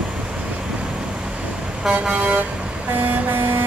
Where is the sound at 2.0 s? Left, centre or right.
Right.